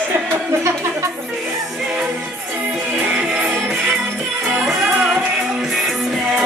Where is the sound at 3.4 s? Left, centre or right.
Centre.